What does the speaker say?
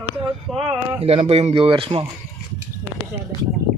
Shout out po. Ilan na ba yung viewers mo? 27 pa lang.